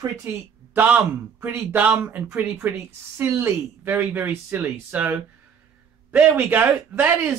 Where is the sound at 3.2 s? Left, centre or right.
Right.